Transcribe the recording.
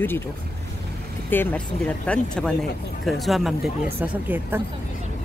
유리로 그때 말씀드렸던 저번에 그 조한맘대로에서 소개했던.